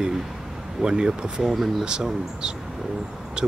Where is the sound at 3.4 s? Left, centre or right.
Centre.